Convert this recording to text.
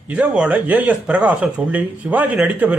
இதே போல AS பிரகாசம் சொல்லி சிவாஜி நடிக்க.